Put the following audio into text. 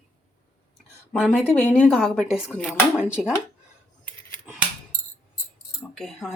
మనమైతే వేడి నీళ్ళు కాగబెట్టేసుకుందాము మంచిగా. ఓకే.